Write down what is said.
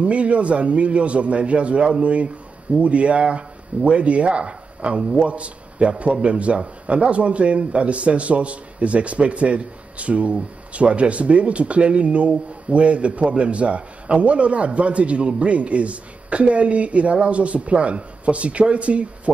Millions and millions of Nigerians without knowing who they are, where they are, and what their problems are. And that's one thing that the census is expected to address, to be able to clearly know where the problems are. And one other advantage it will bring is clearly it allows us to plan for security, for